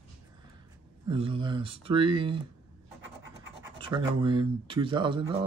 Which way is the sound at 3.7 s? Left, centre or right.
Centre.